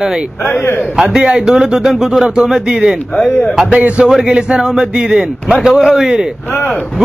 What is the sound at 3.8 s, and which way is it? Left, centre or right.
Speech, right.